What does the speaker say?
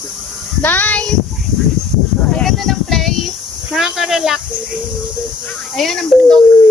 Nice! Ang ganda ng place. Nakaka-relax. Ayan ang bundok.